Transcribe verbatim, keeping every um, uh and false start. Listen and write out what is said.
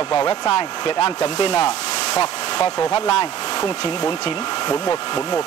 Vào website việt an chấm vn hoặc qua số hotline không chín bốn chín bốn một bốn một.